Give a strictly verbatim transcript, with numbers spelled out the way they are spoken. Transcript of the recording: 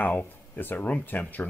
Now it's at room temperature.